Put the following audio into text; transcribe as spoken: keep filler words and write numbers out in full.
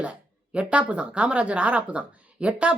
எட்டாப்பு தான். காமராஜர் ஆறாப்பு தான். எட்டாப்பு.